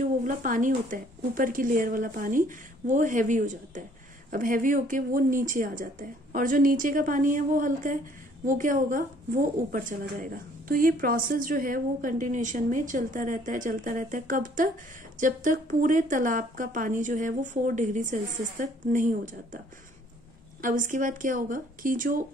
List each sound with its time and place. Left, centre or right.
0.0 s speech: right
20.6 s speech: right